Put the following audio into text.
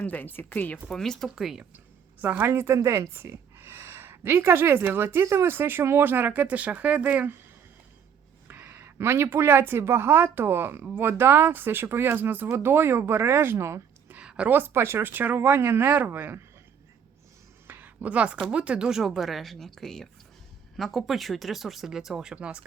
Тенденції. Київ, по місту Київ. Загальні тенденції. Двійка жезлів. Летітиме все, що можна, ракети, шахеди. Маніпуляцій багато, вода, все, що пов'язано з водою, обережно. Розпач, розчарування, нерви. Будь ласка, будьте дуже обережні, Київ. Накопичують ресурси для цього, щоб на вас.